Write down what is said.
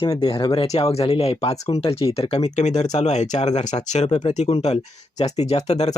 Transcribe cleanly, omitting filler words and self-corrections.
मध्ये हरभऱ्याची आवक झालेली आहे 5 क्विंटलची. तर कमीत कमी दर चालू आहे 4700 रुपये प्रति क्विंटल. जास्तीत जास्त दर.